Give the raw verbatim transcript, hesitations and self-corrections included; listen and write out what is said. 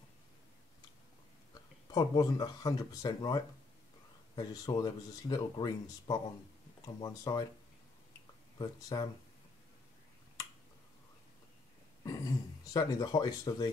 Pod wasn't a hundred percent ripe. As you saw, there was this little green spot on, on one side, but um, certainly the hottest of the.